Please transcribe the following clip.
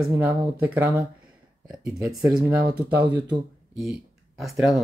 Разминава от екрана, и двете се разминават от аудиото и аз трябва да